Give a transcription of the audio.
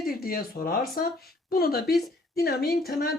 Nedir diye sorarsa bunu da biz dinamiğin temel